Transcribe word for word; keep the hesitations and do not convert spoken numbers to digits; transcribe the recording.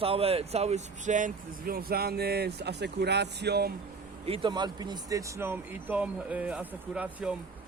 Całe, cały sprzęt związany z asekuracją i tą alpinistyczną, i tą y, asekuracją.